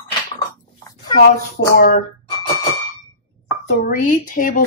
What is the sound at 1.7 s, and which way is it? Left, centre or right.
Speech, left.